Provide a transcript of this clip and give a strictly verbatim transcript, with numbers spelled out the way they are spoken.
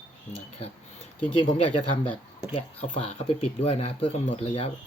นะครับ จริงๆ ผมอยากจะทำแบบเนี่ยเอาฝาเข้าไปปิดด้วยนะ เพื่อกำหนดระยะ